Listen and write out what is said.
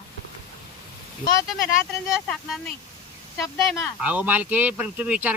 हो, तुम्ही रात्रंदिवस टाकणार नाही, शब्द आहे मा. अहो मालकी, पण तुम्ही विचार.